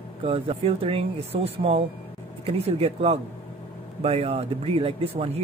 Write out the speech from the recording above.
because the filtering is so small, it can easily get clogged by debris like this one here.